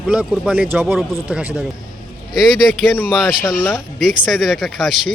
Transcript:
এগুলো কুরবানি জবর উপযুক্ত খাসি দেখো। এই দেখেন মাশাল্লাহ বিগ সাইজের একটা খাসি।